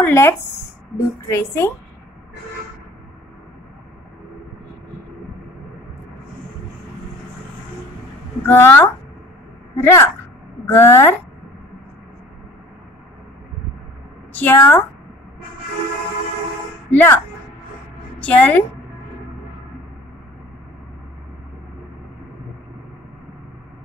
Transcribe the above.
Let's do tracing. G, R, ghar, Ch, L, chal.